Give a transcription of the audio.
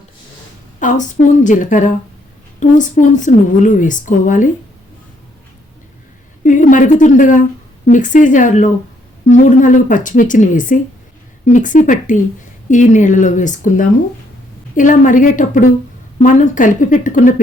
Half spoon జీలకర్ర, 2 spoons నువ్వులు వేసుకోవాలి. ఇవి మరుగుతుండగా మిక్సీ జార్లో 3-4 పచ్చిమిర్చిని వేసి మిక్సీ పట్టి ఈ నీళ్ళలో వేసుకుందాము. ఇలా మరిగేటప్పుడు మనం కలిపి పెట్టుకున్న